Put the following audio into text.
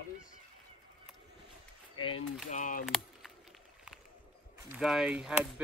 And they had